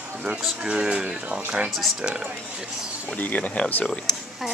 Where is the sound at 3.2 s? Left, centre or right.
Left.